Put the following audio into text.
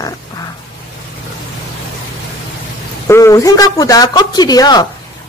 오, 생각보다 껍질이요.